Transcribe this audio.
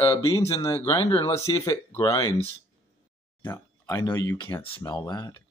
beans in the grinder and let's see if it grinds. Now, I know you can't smell that.